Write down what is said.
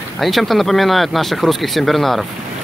Они чем-то напоминают наших русских сенбернаров.